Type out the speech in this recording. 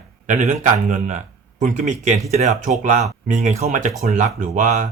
แล้วในเรื่องการเงินน่ะ คุณก็มีเกณฑ์ที่จะได้รับโชคลาภมีเงินเข้ามาจากคนรักหรือว่า